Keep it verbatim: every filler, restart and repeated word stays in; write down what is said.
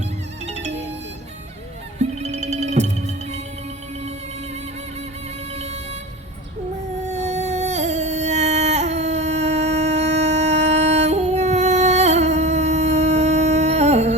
เมื่อ